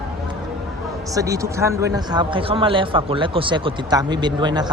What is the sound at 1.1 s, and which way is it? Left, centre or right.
A man's voice, centre.